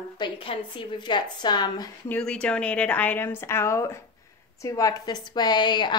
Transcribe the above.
But you can see we've got some newly donated items out. So we walk this way.